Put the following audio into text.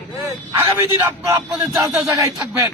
আগামী দিন আপনারা আপনাদের যার যার জায়গায় থাকবেন।